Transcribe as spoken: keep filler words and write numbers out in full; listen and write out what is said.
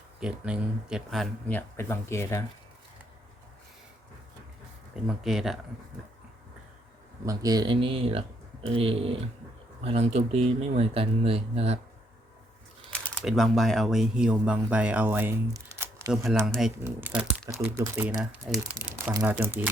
เกรดหนึ่งเกรดพันเนี่ยเป็นบางเกรดนะ เป็นบางเกรดอะ บางเกรดไอ้นี่หลักไอ้ พลังโจมตีไม่เหมือนกันเลยนะครับ เป็นบางใบเอาไว้ฮิลบางใบเอาไว้ เพิ่มพลังให้ศัตรูโจมตีนะไอ้ฝั่งเราโจมตี